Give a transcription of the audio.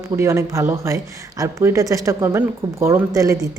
পুরি অনেক ভালো হয়। আর পুরিটা চেষ্টা করবেন খুব গরম তেলে দিতে।